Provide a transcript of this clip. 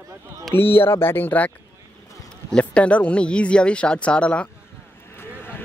கிளியராக batting track. Left hander இன்னும் ஈஸியாகவே ஷாட்ஸ் ஆடலாம்.